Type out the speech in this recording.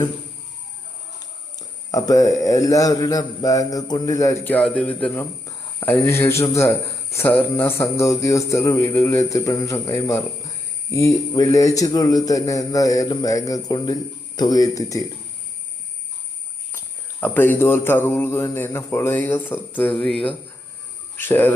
അപ്പോൾ എല്ലാവരുടെ ബാങ്ക് അക്കൗണ്ടിലായിരിക്കും ആദ്യ വിതരണം. അതിനുശേഷം സഹകരണ സംഘ ഉദ്യോഗസ്ഥർ വീടുകളിലെത്തി പെൻഷൻ കൈമാറും. ഈ വെള്ളിയാഴ്ചക്കുള്ളിൽ തന്നെ എന്തായാലും ബാങ്ക് അക്കൗണ്ടിൽ തുക എത്തിച്ചേരും. അപ്പോൾ ഇതുപോലത്തെ അറിവുകൾക്ക് വേണ്ടി എന്നെ ഫോളോ ചെയ്യുക, സബ്സ്ക്രൈബ് ചെയ്യുക, ഷെയർ.